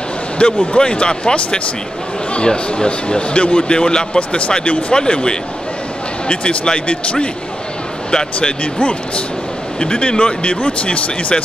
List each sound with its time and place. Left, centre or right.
0.4 s speech: left